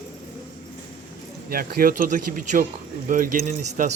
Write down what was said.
Yani Kyoto'daki birçok bölgenin istasyonu.